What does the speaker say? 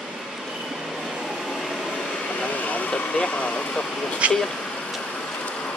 ប៉ុណ្ណឹងងំទៅផ្ទះហើយទុកវាទៀត។